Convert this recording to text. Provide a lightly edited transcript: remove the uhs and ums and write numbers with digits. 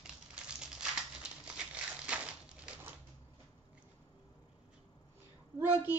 Rookie